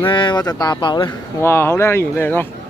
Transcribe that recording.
咧，我就打包咧，哇，好靚完靚哦！